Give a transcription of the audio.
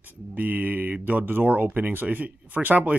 the door opening. So if you, for example,